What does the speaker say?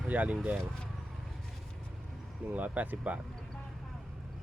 พญาลิงแดง180 บาท